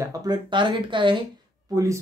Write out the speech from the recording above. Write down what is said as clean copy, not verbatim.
आपलं टार्गेट काय आहे? पोलीस.